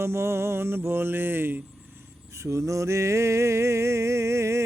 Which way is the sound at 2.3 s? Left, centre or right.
Right.